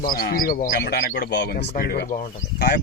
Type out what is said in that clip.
స్పీడ్గా బాగుంటుంది. తెంపడానికి కూడా బాగుంది, తెంపడానికి కూడా బాగుంటుంది. కాయ.